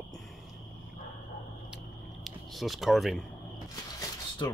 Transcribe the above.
It's just carving. Still